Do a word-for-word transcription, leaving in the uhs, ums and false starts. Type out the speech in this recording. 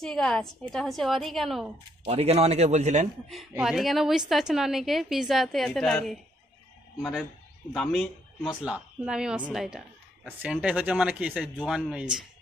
গাছ, এটা হচ্ছে অরিগানো। অরিগানো অনেকে বলছিলেন, অরিগানো বুঝতে পারছেন অনেকে, পিৎজাতে এতে লাগে, মানে দামি মশলা, দামি মশলা এটা। আর সেন্টটাই হচ্ছে মানে কি সেই জোয়ান।